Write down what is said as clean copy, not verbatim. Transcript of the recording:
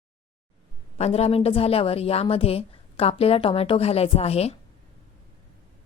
15 मिनिटं झाल्यावर यामध्ये कापलेला टोमॅटो घालायचा आहे.